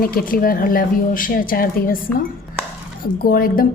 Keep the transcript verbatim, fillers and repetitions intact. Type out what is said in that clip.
કેટલી વાર હલાવ્યો હશે આ ચાર દિવસમાં. ગોળ એકદમ.